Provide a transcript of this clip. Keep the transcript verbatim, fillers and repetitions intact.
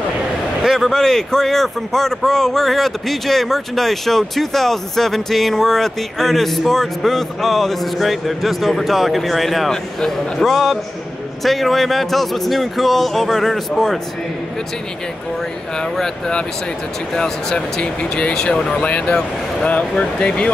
Hey everybody, Corey here from Partner Pro. We're here at the P G A Merchandise Show two thousand seventeen. We're at the Earnest Sports booth. Oh, this is great. They're just over talking me right now. Rob, take it away, man. Tell us what's new and cool over at Earnest Sports. Good seeing you again, Corey. Uh, we're at the, obviously at the two thousand seventeen P G A Show in Orlando. Uh, we're debuting.